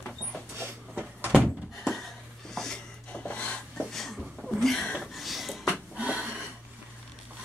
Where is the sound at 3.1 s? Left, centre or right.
Centre.